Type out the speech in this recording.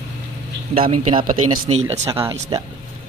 Daming pinapatay na snail at saka isda.